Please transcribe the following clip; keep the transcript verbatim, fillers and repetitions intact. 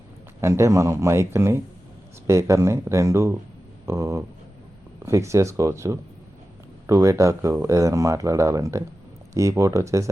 అంటే మనం మైక్ని స్పీకర్ని రెండు ఫిక్స్ చేసుకోవచ్చు, two way talk ఏదైనా మాట్లాడాలంటే. ఈ పోర్ట్ వచ్చేసి.